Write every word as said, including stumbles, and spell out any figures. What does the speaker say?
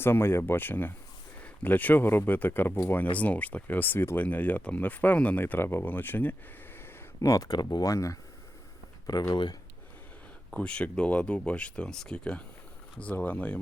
Це моє бачення. Для чого робити карбування? Знову ж таки, освітлення я там не впевнений, треба воно чи ні. Ну, от карбування. Привели кущик до ладу, бачите, он скільки зеленої.